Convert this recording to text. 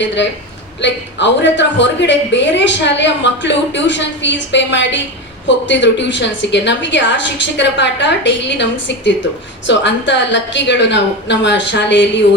ಹೇಳಿದ್ರೆ, ಲೈಕ್ ಅವ್ರ ಹತ್ರ ಹೊರಗಡೆ ಬೇರೆ ಶಾಲೆಯ ಮಕ್ಕಳು tuition fees pay ಮಾಡಿ ಹೋಗ್ತಿದ್ರು ಟ್ಯೂಷನ್ಸ್ಗೆ. ನಮಗೆ ಆ ಶಿಕ್ಷಕರ ಪಾಠ ಡೈಲಿ ನಮ್ಗೆ ಸಿಗ್ತಿತ್ತು. ಸೊ ಅಂತ ಲಕ್ಕಿಗಳು ನಾವು ನಮ್ಮ ಶಾಲೆಯಲ್ಲಿ.